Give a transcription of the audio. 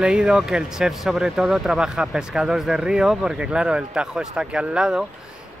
Leído que el chef sobre todo trabaja pescados de río, porque claro, el Tajo está aquí al lado.